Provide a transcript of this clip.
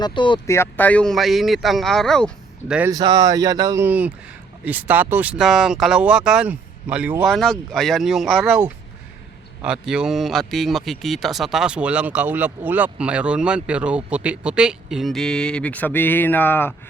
Na to, tiyak tayong mainit ang araw dahil sa yan ang status ng kalawakan, maliwanag, ayan yung araw. At yung ating makikita sa taas, walang kaulap-ulap, mayroon man pero puti-puti. Hindi ibig sabihin na.